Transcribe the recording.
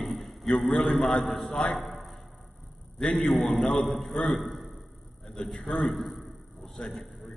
You're really my disciples. Then you will know the truth, and the truth will set you free.